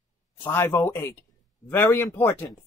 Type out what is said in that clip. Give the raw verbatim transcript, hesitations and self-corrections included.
five oh eight. Very important.